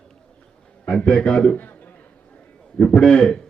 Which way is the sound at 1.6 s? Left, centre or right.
Left.